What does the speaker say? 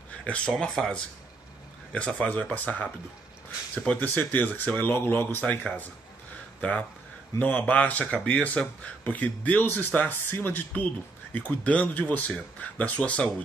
É só uma fase. Essa fase vai passar rápido. Você pode ter certeza que você vai logo, logo estar em casa, tá? Não abaixe a cabeça, porque Deus está acima de tudo e cuidando de você, da sua saúde.